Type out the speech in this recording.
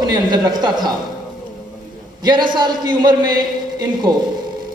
अपने अंदर रखता था। 11 साल की उम्र में इनको।